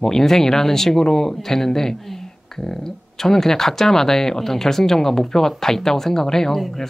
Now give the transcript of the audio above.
뭐 인생이라는 식으로 되는데 저는 그냥 각자마다의 어떤 결승점과 목표가 다 있다고 생각을 해요.